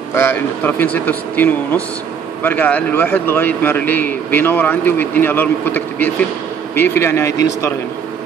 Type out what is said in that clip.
فالطرفين 66.5. برجع أقلل واحد لغاية ما ال relay بينور عندي وبيديني alarm contact بيقفل يعني هيديني star هنا.